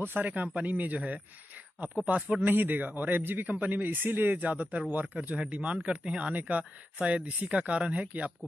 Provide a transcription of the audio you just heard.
बहुत सारे कंपनी में जो है आपको पासपोर्ट नहीं देगा और FGB company में इसीलिए ज़्यादातर वर्कर जो है डिमांड करते हैं आने का। शायद इसी का कारण है कि आपको।